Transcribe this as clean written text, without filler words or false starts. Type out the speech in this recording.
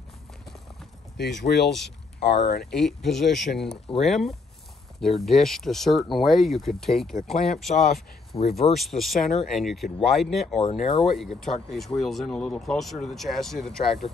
These wheels are an 8-position rim. They're dished a certain way. You could take the clamps off, reverse the center, and you could widen it or narrow it. You could tuck these wheels in a little closer to the chassis of the tractor.